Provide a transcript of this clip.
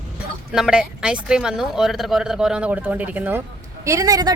നമ്മുടെ ഐസ്ക്രീം വന്നു. ഓരോരുത്തർക്ക് ഓരോരുത്തർക്ക് ഓരോന്ന് കൊടുത്തുകൊണ്ടിരിക്കുന്നു. ഇരുന്നിരുന്ന്.